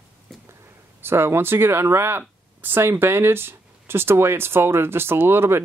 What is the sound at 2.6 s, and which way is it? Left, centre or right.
Speech, right.